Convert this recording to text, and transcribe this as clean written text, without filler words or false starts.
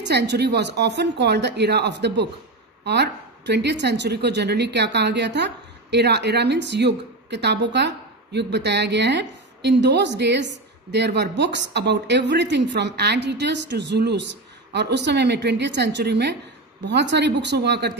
Century was often called the era of the book. और 20th century को generally क्या कहा गया था? Era. Era means युग, किताबों का युग बताया गया है। In those days there were books about everything from ant eaters to Zulus. और उस समय में 20th century में बहुत सारी बुक्स हुआ करती।